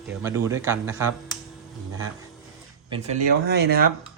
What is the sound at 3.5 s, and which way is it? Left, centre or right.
Speech, right.